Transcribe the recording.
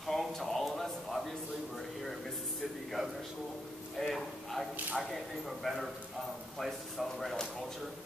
Home to all of us. Obviously, we're here at Mississippi Governor's School, and I can't think of a better place to celebrate our culture.